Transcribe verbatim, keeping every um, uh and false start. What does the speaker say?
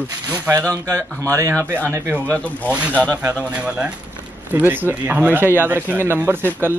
जो फायदा उनका हमारे यहाँ पे आने पे होगा तो बहुत ही ज़्यादा फायदा होने वाला है। ये चेक तो बस कीजिए हमारा हमेशा याद रखेंगे, next article. Number save कर।